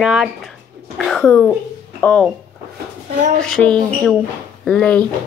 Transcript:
Not cool. See you later.